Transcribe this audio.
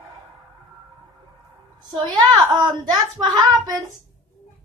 So yeah, that's what happens.